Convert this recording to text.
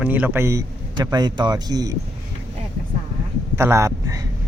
วันนี้เราจะไปต่อที่ แพรกษา ตลาด